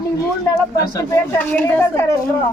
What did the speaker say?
3 நாளா 10 பேர் சார், வெளியே தான் சார் இருக்கிறோம்.